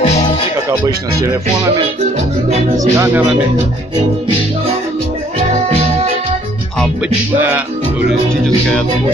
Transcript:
И, как обычно, с телефонами, с камерами. Обычная туристическая.